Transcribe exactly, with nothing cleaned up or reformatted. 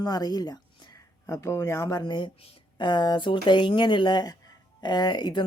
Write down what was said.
അറിയില്ല. അപ്പോൾ ഞാൻ പറഞ്ഞ്, സുഹൃത്തെ, ഇങ്ങനെയുള്ള ഇത്.